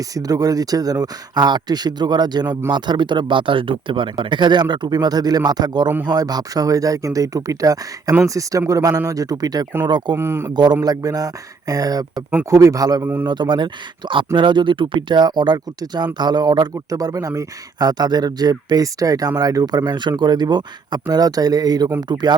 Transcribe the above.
ছিদ্র করে দিচ্ছে যেন 8টি ছিদ্র করা, যেন মাথার ভিতরে বাতাস ঢুকতে পারে। দেখা যায় আমরা টুপি মাথায় দিলে মাথা গরম হয়, ভাবসা হয়ে যায়, কিন্তু এই টুপিটা এমন সিস্টেম করে বানানো যে টুপিটা কোনো রকম গরম লাগবে না এবং খুবই ভালো এবং উন্নত মানের। তো আপনারাও যদি টুপিটা অর্ডার করতে চান তাহলে অর্ডার করতে পারবেন। আমি তাদের যে পেজটা এটা আমার আইডির উপরে মেনশন করে দিব। আপনারাও চাইলে এইরকম টুপি।